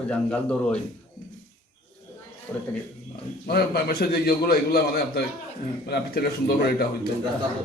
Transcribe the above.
জাঙ্গাল দরইন। মানে মানুষের যে ইয়েগুলো এগুলো মানে আপনার মানে আপনি থেকে সুন্দর করে এটা হইতো।